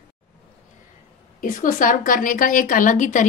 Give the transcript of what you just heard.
इसको सर्व करने का एक अलग ही तरीका।